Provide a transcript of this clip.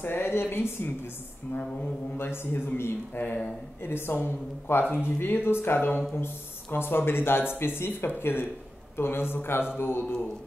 Série é bem simples, né? Vamos dar esse resuminho. Eles são quatro indivíduos, cada um com a sua habilidade específica, porque pelo menos no caso do